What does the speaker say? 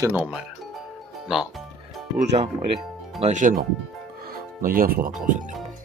てんのお前。なあ。ブルーちゃん、おいで。何してんの？何嫌そうな顔してんねん。